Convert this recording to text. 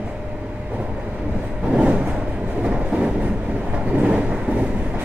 (no speech)